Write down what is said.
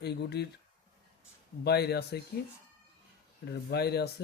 এই গুটির বাইরে আছে কি? এটার বাইরে আছে।